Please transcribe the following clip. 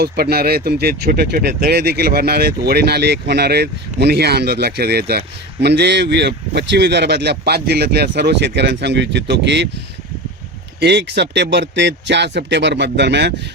पाऊस पडणार आहे, तुमचे छोटे छोटे तळे देखील भरणार आहेत, वडे नाले एक होणार आहेत. म्हणून हे अंदाज लक्षात घ्यायचा. म्हणजे पश्चिम विदर्भातल्या 5 जिल्ह्यातल्या सर्व शेतकऱ्यांना सांगू इच्छितो की 1 सप्टेंबर ते 4 सप्टेंबर दरम्यान.